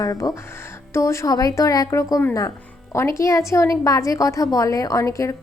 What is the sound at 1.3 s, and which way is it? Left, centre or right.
Speech, left.